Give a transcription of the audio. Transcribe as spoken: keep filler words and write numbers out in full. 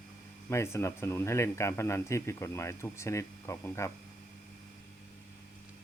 ไม่สนับสนุนให้เล่นการพนันที่ผิดกฎหมายทุกชนิดขอบคุณครับ